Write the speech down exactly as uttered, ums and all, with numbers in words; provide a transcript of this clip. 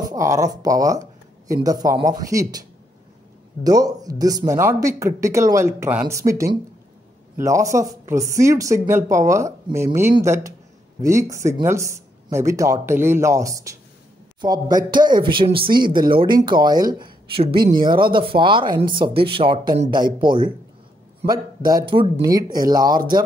R F power in the form of heat. Though this may not be critical while transmitting, loss of received signal power may mean that weak signals may be totally lost. For better efficiency, the loading coil should be nearer the far ends of the shortened dipole, but that would need a larger